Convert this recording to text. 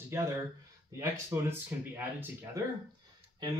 Together, the exponents can be added together, and